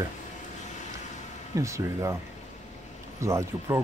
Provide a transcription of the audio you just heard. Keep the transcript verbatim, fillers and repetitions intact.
In seveda v ozadju.